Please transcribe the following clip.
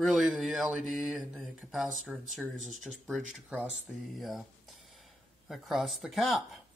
Really, the LED and the capacitor in series is just bridged across the cap.